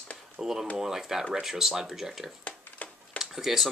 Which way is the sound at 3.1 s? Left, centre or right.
Centre.